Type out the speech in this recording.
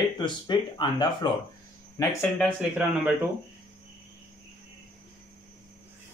To spit on the floor. Next sentence लिख रहा हूं नंबर 2।